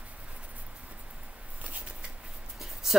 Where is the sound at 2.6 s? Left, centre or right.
Centre.